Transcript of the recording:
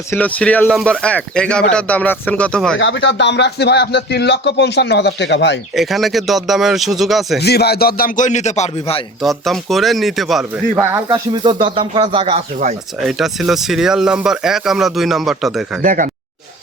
ছিল serial number 1। এই গাভিটার দাম রাখছেন কত ভাই? এই গাভিটার দাম রাখছি ভাই আপনার 3,55,000 টাকা ভাই। এখানে কি দরদামের সুযোগ আছে? জি ভাই, দরদাম করে নিতে পারবি ভাই। দরদাম করে নিতে পারবে। জি ভাই, হালকা সীমিত দরদাম করার জায়গা আছে ভাই। আচ্ছা, এটা ছিল সিরিয়াল নাম্বার 1। আমরা 2 নাম্বারটা দেখাই। দেখান।